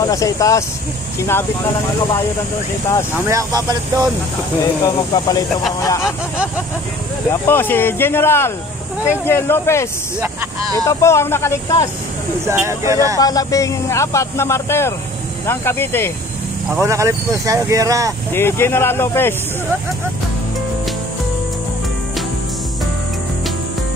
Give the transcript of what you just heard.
Nasa itaas. Sinabit na lang yung kabayo nandun sa itaas. Mamaya ako papalit doon. Ito magpapalit ito mamaya. Yan po si General KJ Lopez. Ito po ang nakaligtas. Ito yung 14 na martir ng Cavite. Ako nakaligtas sa gera. Si General Lopez.